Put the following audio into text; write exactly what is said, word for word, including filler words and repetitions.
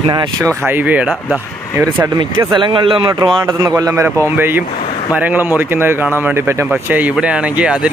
National ഹൈവേയുടെ ദാ ഈ ഒരു സൈഡ് മിക്ക സ്ഥലങ്ങളിലും നമ്മൾ ട്രിവാൻഡ്രത്ത് നിന്ന് കൊല്ലം വരെ പോകുമ്പോഴേക്കും മരങ്ങൾ മുറിക്കുന്നത് കാണാൻ വേണ്ടി പറ്റും. പക്ഷേ ഇവിടെയാണെങ്കിൽ അതിൽ.